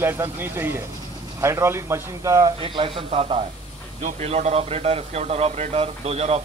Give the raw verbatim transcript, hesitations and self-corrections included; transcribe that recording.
Licence नहीं चाहिए। Hydraulic machine का एक लाइसेंस आता है, जो payloader operator, excavator operator, dozer।